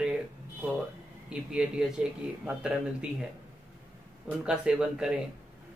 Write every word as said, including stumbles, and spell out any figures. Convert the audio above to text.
को E P A D H A की मात्रा मिलती है, उनका सेवन करें।